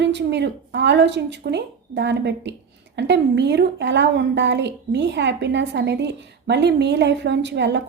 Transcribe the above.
గురించి మీరు ఆలోచించుకుని దాన్ని బట్టి, అంటే మీరు ఎలా ఉండాలి, మీ హ్యాపీనెస్ అనేది మళ్ళీ మీ లైఫ్లోంచి.